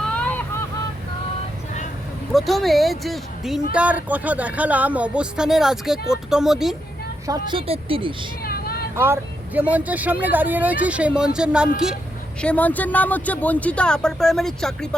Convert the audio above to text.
প্রথমে যে দিনটার কথা দেখালাম, অবস্থানের আজকে কততম দিন? 733। আর যে মঞ্চের সামনে দাঁড়িয়ে রয়েছে সেই মঞ্চের নাম কি? সেই মঞ্চের নাম হচ্ছে বঞ্চিত আপার প্রাইমারি চাকরি।